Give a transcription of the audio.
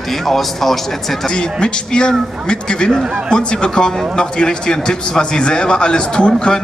Die Austausch etc. Sie mitspielen, mitgewinnen und Sie bekommen noch die richtigen Tipps, was Sie selber alles tun können.